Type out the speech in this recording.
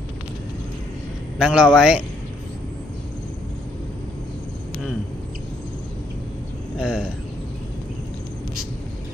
นั่งรอไว้ เออ